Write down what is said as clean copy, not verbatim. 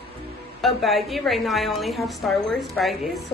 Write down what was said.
A baggie. Right now I only have Star Wars baggies, so